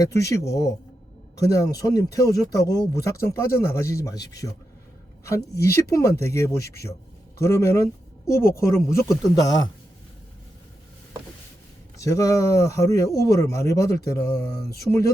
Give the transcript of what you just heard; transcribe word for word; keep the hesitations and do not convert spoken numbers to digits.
두시고 그냥 손님 태워줬다고 무작정 빠져나가시지 마십시오. 한 이십 분만 대기해 보십시오. 그러면은 우버 콜은 무조건 뜬다. 제가 하루에 우버를 많이 받을 때는 스물여덟.